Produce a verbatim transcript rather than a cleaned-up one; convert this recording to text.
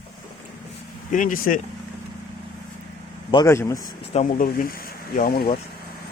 Birincisi bagajımız. İstanbul'da bugün yağmur var.